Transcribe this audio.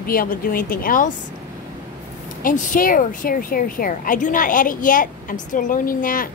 Be able to do anything else. And share, share, share, share. I do not edit yet. I'm still learning that.